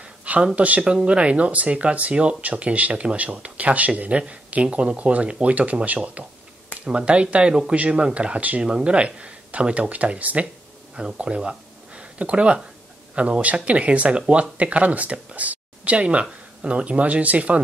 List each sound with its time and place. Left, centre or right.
0.3 s a sound: right
0.6 s speech: right
8.6 s speech: centre